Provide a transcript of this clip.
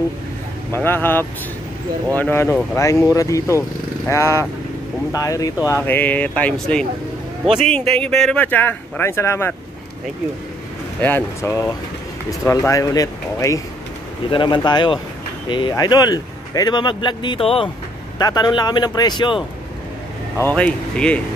Mga hubs, kung ano-ano. Maraming mura dito. Kaya pumunta tayo rito ha, kay Times Lane. Bossing, thank you very much ha. Maraming salamat. Thank you. Ayan, so stroll tayo ulit. Okay. Dito naman tayo. Eh, Idol, pwede ba mag-vlog dito? Tatanong lang kami ng presyo. Okay, sige.